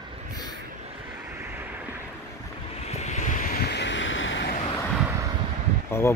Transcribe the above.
Hava.